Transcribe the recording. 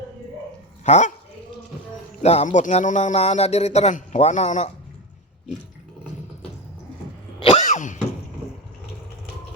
Ha? Na ambot nga nung nang naa na diri tanan. Wa na na.